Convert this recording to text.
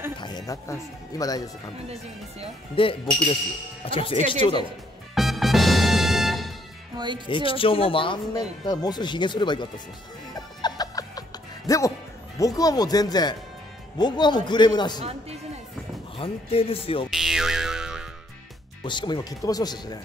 大変だったんです。今大丈夫です。完璧。大丈夫ですよ。で、僕です。あ、違う違う、駅長だわ。もう駅長も満面だ。もう少しひげ剃ればよかったです。でも僕はもう全然、僕はもうクレームなし。安定じゃないですか。安定ですよ。しかも今蹴っ飛ばしましたしね。